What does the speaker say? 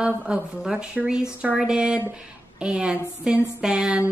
Of luxury started, and since then